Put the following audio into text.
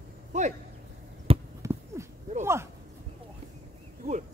Foi! Zerou. Segura.